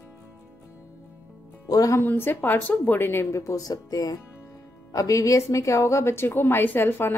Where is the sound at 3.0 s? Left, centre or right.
Left.